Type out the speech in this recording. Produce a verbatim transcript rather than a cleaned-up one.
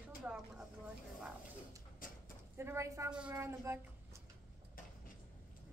Dogma of molecular biology. Did everybody find where we are in the book?